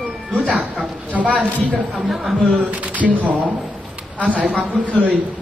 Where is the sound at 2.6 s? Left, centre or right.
Right.